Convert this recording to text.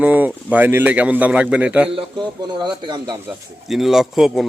কোনো ভাই নিলে কেমন দাম রাখবেন এটা? 3,15,000 টাকা আমি দাম চাচ্ছি। 3 লক্ষ।